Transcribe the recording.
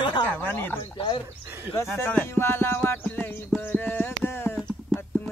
काय वाणी येतोय. कसं जीवाला वाटलंय बर ग.